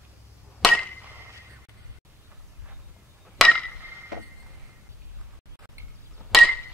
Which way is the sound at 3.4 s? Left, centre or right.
Centre.